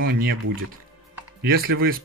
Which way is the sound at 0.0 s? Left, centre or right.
Right.